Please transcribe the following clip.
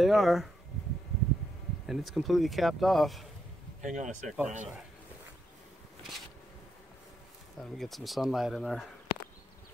They are. And it's completely capped off. Hang on a sec. Oh, sorry. Let me get some sunlight in there.